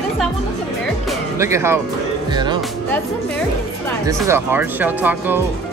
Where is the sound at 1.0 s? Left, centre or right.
Centre.